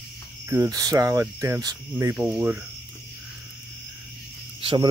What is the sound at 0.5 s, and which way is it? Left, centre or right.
Speech, centre.